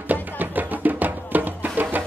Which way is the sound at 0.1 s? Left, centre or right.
Right.